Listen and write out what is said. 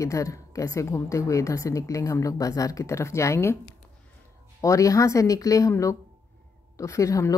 इधर कैसे घूमते हुए इधर से निकलेंगे हम लोग, बाज़ार की तरफ जाएंगे। और यहाँ से निकले हम लोग तो फिर हम लोग।